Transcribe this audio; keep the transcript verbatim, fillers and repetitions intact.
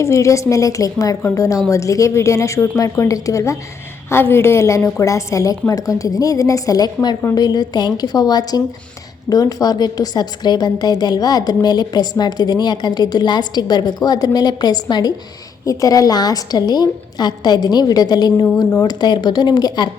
Videos ಮೇಲೆ click ಮಾಡಿಕೊಂಡು ನಾವು ಮೊದಲಿಗೆ ವೀಡಿಯೋನ ಶೂಟ್ ಮಾಡ್ಕೊಂಡಿರ್ತೀವಲ್ವ, ಆ ವಿಡಿಯೋ ಎಲ್ಲನೂ ಕೂಡ ಸೆಲೆಕ್ಟ್ ಮಾಡ್ಕೊತಿದ್ದೀನಿ. ಇದನ್ನು ಸೆಲೆಕ್ಟ್ ಮಾಡಿಕೊಂಡು ಇಲ್ಲಿ "Thank you for watching, don't forget to subscribe" ಅಂತ ಇದೆ ಅಲ್ವಾ, ಅದ್ರ ಮೇಲೆ ಪ್ರೆಸ್ ಮಾಡ್ತಿದ್ದೀನಿ. ಯಾಕಂದರೆ ಇದು ಲಾಸ್ಟಿಗೆ ಬರಬೇಕು. ಅದ್ರ ಮೇಲೆ ಪ್ರೆಸ್ ಮಾಡಿ ಈ ಥರ ಲಾಸ್ಟಲ್ಲಿ ಹಾಕ್ತಾಯಿದ್ದೀನಿ. ವಿಡಿಯೋದಲ್ಲಿ ನೀವು ನೋಡ್ತಾ ಇರ್ಬೋದು, ನಿಮಗೆ ಅರ್ಥ.